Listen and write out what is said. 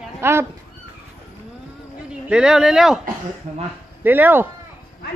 อ่ะ เร็วๆ เร็วๆ มา เร็วๆ